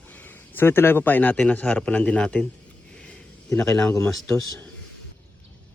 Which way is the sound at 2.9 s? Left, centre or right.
Centre.